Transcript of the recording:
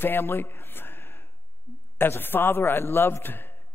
Family. As a father, I loved